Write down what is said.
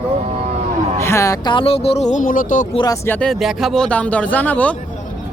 হ্যাঁ, কালো গরু মূলত কুরাস জাতের, দেখাবো, দাম দর জানাবো।